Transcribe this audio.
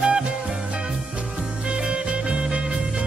(no speech)